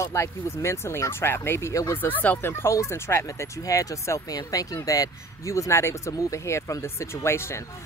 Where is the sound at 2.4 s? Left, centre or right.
Left.